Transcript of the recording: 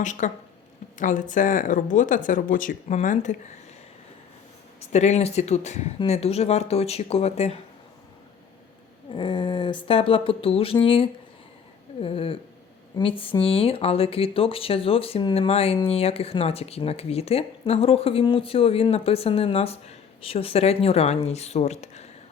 Ромашка. Але це робота, це робочі моменти. Стерильності тут не дуже варто очікувати. Стебла потужні, міцні, але квіток ще зовсім немає ніяких натяків на квіти. На гороховій Муціо він написаний у нас, що середньоранній сорт.